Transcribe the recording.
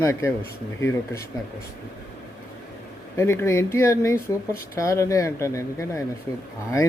కృష్ణకే వస్తుంది, హీరో కృష్ణకు వస్తుంది. నేను ఇక్కడ ఎన్టీఆర్ని సూపర్ స్టార్ అనే అంటాను, ఎందుకంటే ఆయన.